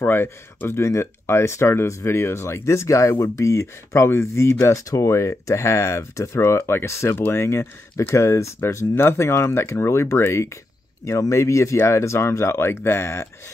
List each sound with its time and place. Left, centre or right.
0.0 s speech: left